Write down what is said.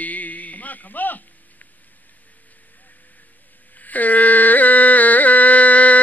ખમા ખમા.